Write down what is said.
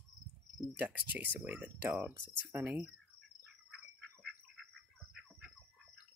Ducks chase away the dogs. It's funny.